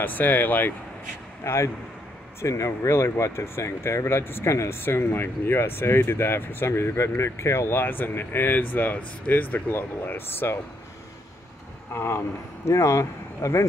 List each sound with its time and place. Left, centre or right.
0.0 s speech: left
1.4 s speech: left
11.9 s speech: left
12.6 s speech: left